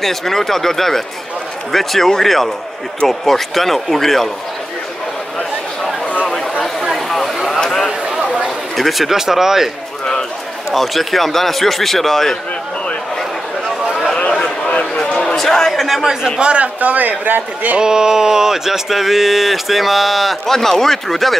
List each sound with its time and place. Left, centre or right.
0.0 s speech: centre
6.8 s a sound: centre
8.2 s chatter: right
8.7 s speech: centre
10.7 s speech: centre
14.4 s a sound: left
15.1 s a man's voice: centre
16.3 s a man's voice: right
17.7 s speech: centre
20.4 s speech: centre